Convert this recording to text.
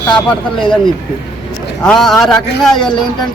కాపాడతలేదని చెప్పి ఆ రకంగా వీళ్ళు ఏంటంటే.